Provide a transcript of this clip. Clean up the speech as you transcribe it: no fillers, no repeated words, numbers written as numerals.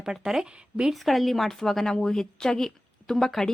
ಪಡ್ತಾರೆ. ಬೀಡ್ಸ್ಗಳಲ್ಲಿ ಮಾಡಿಸುವಾಗ ನಾವು ಹೆಚ್ಚಾಗಿ ತುಂಬ ಕಡಿಮೆ.